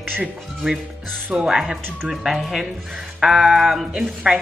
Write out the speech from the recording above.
Electric whip, so I have to do it by hand. In 5